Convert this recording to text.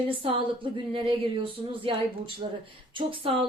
Sağlıklı günlere giriyorsunuz yay burçları. Çok sağlıklı.